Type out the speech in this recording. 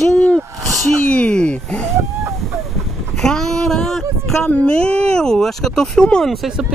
Gente! Caraca, meu! Acho que eu tô filmando, não sei se o